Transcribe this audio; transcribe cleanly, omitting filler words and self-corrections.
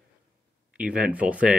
eventful thing.